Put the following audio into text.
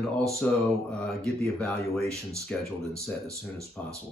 And also get the evaluation scheduled and set as soon as possible.